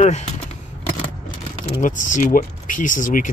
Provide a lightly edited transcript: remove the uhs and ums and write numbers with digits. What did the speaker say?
And let's see what pieces we can